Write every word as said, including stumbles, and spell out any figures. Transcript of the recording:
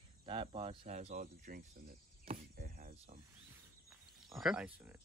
That box has all the drinks in it, and it has some uh, Okay. ice in it.